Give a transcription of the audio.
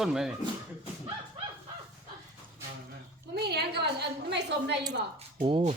ต้นไหมนี่ มันมีแหนมกับอันไม่สมได้อยี่บ่ โอ้